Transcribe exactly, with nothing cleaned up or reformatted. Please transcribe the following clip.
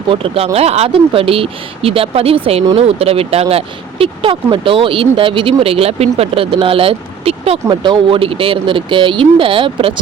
போட்டிருக்காங்க. அதன்படி இதை பதிவு செய்யணும்னு உத்தரவிட்டாங்க. டிக்டாக் மட்டும் இந்த விதிமுறைகளை பின்பற்றுறதுனால டிக்டாக் மட்டும் ஓடிக்கிட்டே இருந்திருக்கு. இந்த பிரச்சனை.